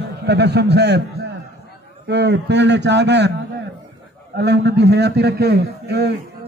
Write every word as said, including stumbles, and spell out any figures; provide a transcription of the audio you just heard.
तबस्सुम साहब ए पेड़े च आ गए, अल्लाह उन्हां दी हयाती रखे। ए।